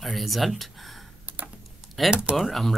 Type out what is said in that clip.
Result. এরপর আমরা